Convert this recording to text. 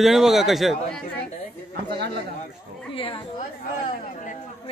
बघा कशा आहेत.